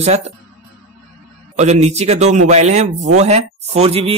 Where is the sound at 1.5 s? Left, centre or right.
Right.